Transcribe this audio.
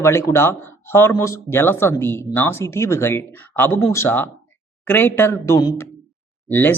வளைகுடா, ஹார்முஸ் ஜலசந்தி, நாசி தீவுகள், அபுமூசா, கிரேட்டர் துன்ப்,